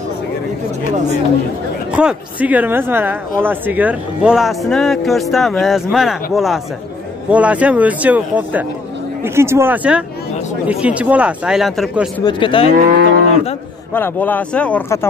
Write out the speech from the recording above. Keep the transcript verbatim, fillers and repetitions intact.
Xo'p, sigirimiz mana ola sigir, bolasini ko'rsatamiz. Mana bolasi. Bolasi ham o'zicha bo'lib qolibdi. Ikkinchi bolasi, ikkinchi bolasi aylantirib ko'rsatib o'tib ketayin tomonlardan. Mana bolasi orqa.